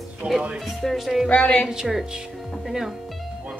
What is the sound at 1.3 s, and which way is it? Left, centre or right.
Speech, left.